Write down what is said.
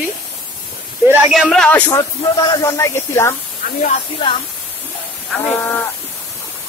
এর আগে আমরা সহস্রধারা ঝর্ণায় গেছিলাম, আমিও আসছিলাম। আমি।